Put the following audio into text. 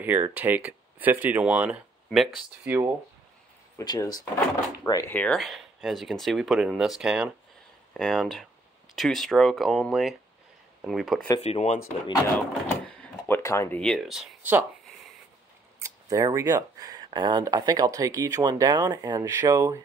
Here, take 50 to 1 mixed fuel, which is right here. As you can see, we put it in this can, and two-stroke only, and we put 50 to 1 so that we know what kind to use. So, there we go. And I think I'll take each one down and show.